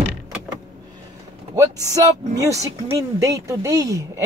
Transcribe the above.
What's up, Music Min Day today?